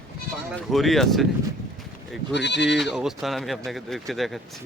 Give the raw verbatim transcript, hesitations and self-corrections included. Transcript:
ঘড়ি আছে, এই ঘড়িটির অবস্থান আমি আপনাকে দেখতে দেখাচ্ছি।